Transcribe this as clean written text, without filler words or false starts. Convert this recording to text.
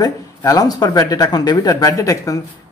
Allowance for bad debt account debit R bad debt expense.